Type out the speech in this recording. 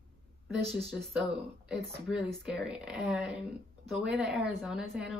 This is just so, it's really scary. And the way that Arizona's handling